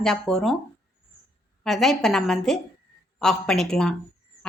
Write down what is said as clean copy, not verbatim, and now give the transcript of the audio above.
போகிறோம். அதுதான் இப்போ நம்ம வந்து ஆஃப் பண்ணிக்கலாம்.